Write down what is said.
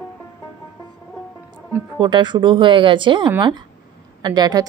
ফোটা শুরু হয়ে গেছে আমার। আর ড্যাঁটা।